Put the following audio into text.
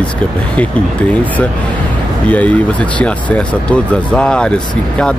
Física bem intensa, e aí você tinha acesso a todas as áreas, e cada